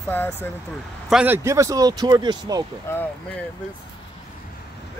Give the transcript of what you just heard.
573. Frank, give us a little tour of your smoker. Oh man, this.